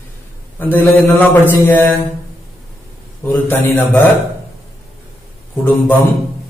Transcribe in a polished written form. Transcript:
அந்த இதுல என்னெல்லாம் படிச்சீங்க? ஒரு தனிநபர், குடும்பம்,